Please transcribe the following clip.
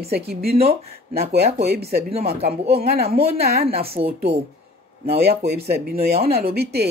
Nayebisaki bino nakoya koyebisa bino makambo oyo ngai namona na foto, naoya koyebisa bino yango. Nalobi te.